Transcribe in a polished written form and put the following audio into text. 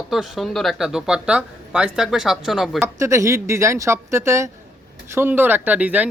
কত সুন্দর একটা দোপাট্টা, প্রাইস থাকবে 790। সবথেকে হিট ডিজাইন, সবথেকে সুন্দর একটা ডিজাইন।